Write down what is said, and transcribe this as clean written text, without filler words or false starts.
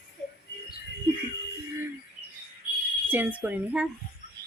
Change করিনি। হ্যাঁ।